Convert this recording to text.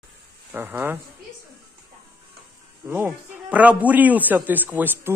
Ага. Ну, пробурился ты сквозь.